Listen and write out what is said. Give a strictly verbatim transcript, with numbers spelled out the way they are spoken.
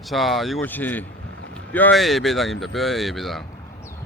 자, 이곳이 뼈의 예배당입니다. 뼈의 예배당.